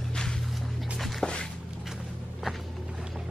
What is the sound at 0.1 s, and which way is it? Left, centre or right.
Music, centre.